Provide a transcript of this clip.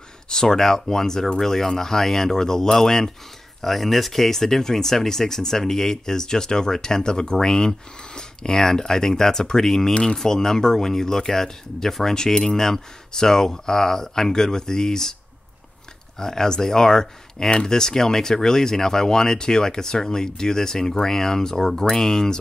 sort out ones that are really on the high end or the low end. In this case, the difference between 76 and 78 is just over a tenth of a grain. And I think that's a pretty meaningful number when you look at differentiating them. So I'm good with these as they are. And this scale makes it real easy. Now, if I wanted to, I could certainly do this in grams or grains.